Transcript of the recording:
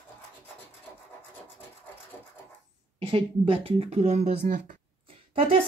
És egy U betű különböznek. Tehát ez